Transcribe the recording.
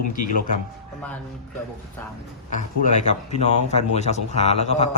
กี่กิโลกรัม ประมาณเกือบ63 อ่ะพูดอะไรกับพี่น้องแฟนมวยชาวสงขลาแล้วก็ภาค